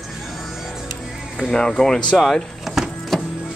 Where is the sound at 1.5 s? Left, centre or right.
Centre.